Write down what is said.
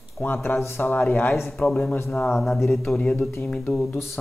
Com atrasos salariais e problemas na diretoria do time do Santos.